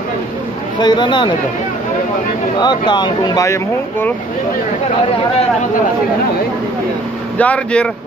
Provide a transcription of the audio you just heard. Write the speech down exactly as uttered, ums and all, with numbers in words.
Sayuran itu. Ah, kangkung bayam hungkul. Jarjir.